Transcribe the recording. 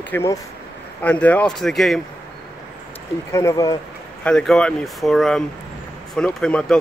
Came off, and after the game, he kind of had a go at me for not putting my belt.